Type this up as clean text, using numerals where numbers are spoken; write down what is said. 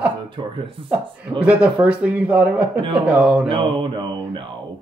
a tortoise. So. Was that the first thing you thought about? No, no, no, no, no.